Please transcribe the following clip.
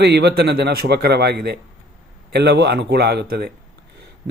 ಇವತ್ತಿನ ದಿನ ಶುಭಕರವಾಗಿದೆ, ಎಲ್ಲವೂ ಅನುಕೂಲ ಆಗುತ್ತದೆ.